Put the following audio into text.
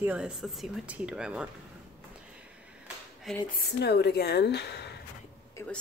Deal is, let's see, what tea do I want? And it snowed again. It was